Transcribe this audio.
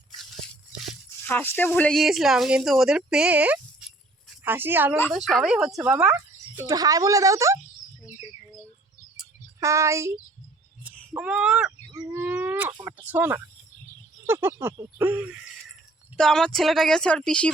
হাসতে ভুলে গিয়েছিলাম, কিন্তু ওদের পেয়ে হাসি আনন্দ সবই হচ্ছে। বাবা একটু হাই বলে দাও তো। হাই। আমারটা সোনা। তো আমার ছেলেটা গেছে ওর পিসি।